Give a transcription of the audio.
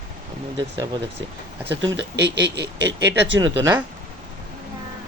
আম্মু দেখছে, আপু দেখছে। আচ্ছা, তুমি তো এই এই এই- এটা চিনো তো না? না।